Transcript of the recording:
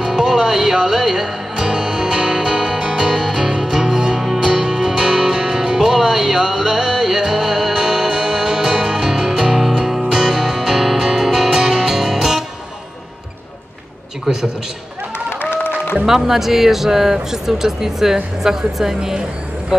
Pola i aleje, pola i aleje. Dziękuję serdecznie. Mam nadzieję, że wszyscy uczestnicy zachwyceni, bo